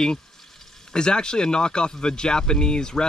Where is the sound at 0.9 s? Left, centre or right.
Left.